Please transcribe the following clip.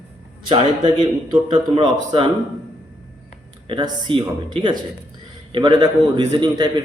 চারের দাগের উত্তরটা তোমরা অপশান এটা সি হবে, ঠিক আছে। এবারে দেখো রিজনিং টাইপের।